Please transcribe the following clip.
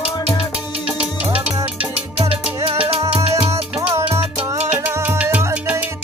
(no speech)